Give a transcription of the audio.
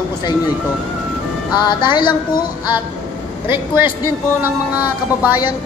Ko sa inyo ito. Dahil lang po at request din po ng mga kababayan.